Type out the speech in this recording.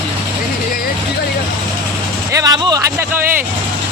ए बाबू, हात दाखव ए.